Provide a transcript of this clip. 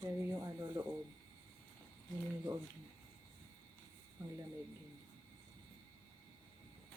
Pero yung ano, loob. Yun yung loob niya. Ang lamig yun.